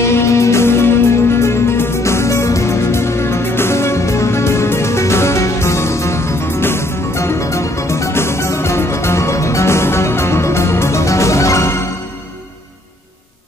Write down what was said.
(no speech)